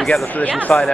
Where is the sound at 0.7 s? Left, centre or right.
Centre.